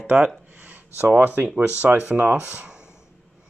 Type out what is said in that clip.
That. So I think we're safe enough.